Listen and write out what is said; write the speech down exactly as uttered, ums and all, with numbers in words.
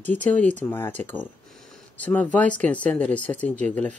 Detailed it in my article. Some have voiced concern that a certain geographical.